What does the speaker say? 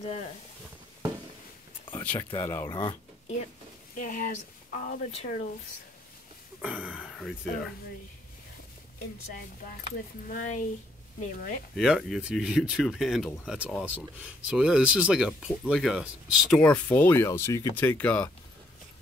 Oh, check that out, huh? Yep. It has all the turtles. Right there. Inside box with my name on it. Yeah, with your YouTube handle. That's awesome. So yeah, this is like a store folio. So you could take.